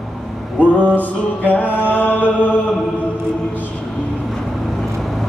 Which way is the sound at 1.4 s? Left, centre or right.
Left.